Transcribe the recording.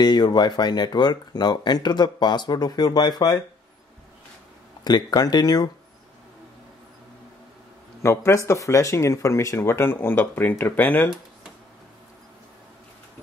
Your Wi-Fi network. Now enter the password of your Wi-Fi. Click continue. Now press the flashing information button on the printer panel.